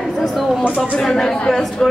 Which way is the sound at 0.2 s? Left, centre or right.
Centre.